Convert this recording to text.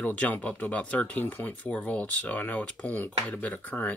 It'll jump up to about 13.4 volts, so I know it's pulling quite a bit of current.